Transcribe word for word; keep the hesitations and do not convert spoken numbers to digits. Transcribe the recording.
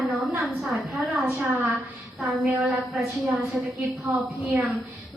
น้อมนำศาสตร์พระราชา ตามแนวหลักปรัชญาเศรษฐกิจพอเพียง